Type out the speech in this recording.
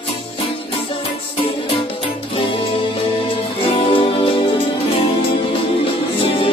(no speech)